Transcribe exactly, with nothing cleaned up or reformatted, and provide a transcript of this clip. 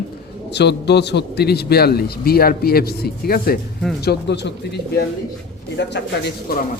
চোদ্দো ছত্রিশ বিয়াল্লিশ বিআরপিএফসি, ঠিক আছে? চোদ্দো ছত্রিশ বিয়াল্লিশ, এটা চারটা রেস করা মাদি।